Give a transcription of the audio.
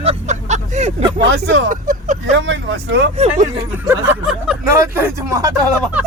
వాసు, ఏమైంది వాసు? నోట్లో నుంచి మాట్లాడ.